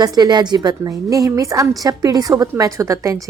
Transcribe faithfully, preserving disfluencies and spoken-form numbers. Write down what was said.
असलेले अजिबात नाही. नेहमीच आमच्या पिढीसोबत मॅच होतात त्यांचे.